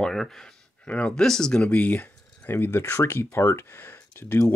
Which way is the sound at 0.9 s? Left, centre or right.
Centre.